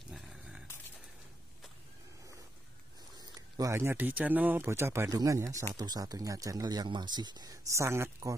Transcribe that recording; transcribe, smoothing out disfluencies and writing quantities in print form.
Nah, wah, hanya di channel Bocah Bandungan ya, satu-satunya channel yang masih sangat